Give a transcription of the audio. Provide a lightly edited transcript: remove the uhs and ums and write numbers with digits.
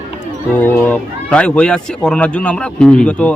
তো প্রায় হয়ে আসছে। করোনার জন্য আমরা বিগত